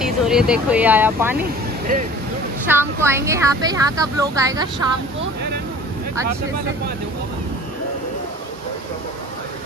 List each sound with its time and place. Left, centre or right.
0.0 s speech: centre
1.4 s speech: right
2.6 s speech: centre